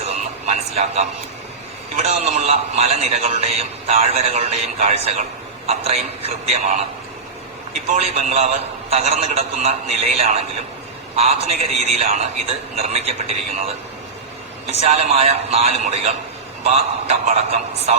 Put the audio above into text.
മനസ്സിലാക്കാം. ഇവിടെ നിന്നുമുള്ള മലനിരകളുടെയും താഴ്വരകളുടെയും കാഴ്ചകൾ അത്രയും ഹൃദ്യമാണ്. ഇപ്പോൾ ഈ ബംഗ്ലാവ് തകർന്നു കിടക്കുന്ന നിലയിലാണെങ്കിലും ആധുനിക രീതിയിലാണ് ഇത് നിർമ്മിക്കപ്പെട്ടിരിക്കുന്നത്. വിശാലമായ 4 മുറികൾ, ബാത്ത് ടബ് അടക്കം.